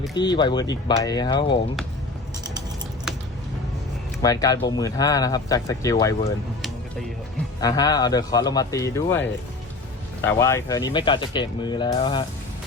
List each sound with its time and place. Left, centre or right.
0.2 s speech: centre
4.2 s speech: centre
7.6 s speech: centre